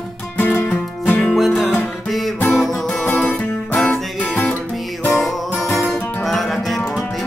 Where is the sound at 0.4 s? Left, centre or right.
Left.